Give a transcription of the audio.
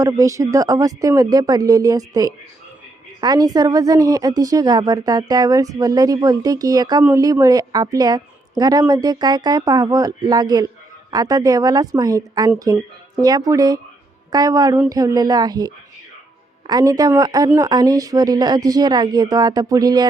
बेशुद्ध अवस्थेमध्ये पडलेली असते आणि सर्वजण हे अतिशय घाबरतात. त्यावेळेस वल्लरी बोलते की एका मुलीमुळे आपल्या घरामध्ये काय काय पाहावं लागेल आता देवालाच माहीत, आणखीन यापुढे काय वाढून ठेवलेलं आहे. आणि त्यामुळे अर्णव आणि ईश्वरीला अतिशय राग येतो. आता पुढील.